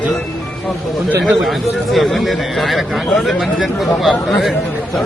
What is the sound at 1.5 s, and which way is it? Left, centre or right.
Speech, centre.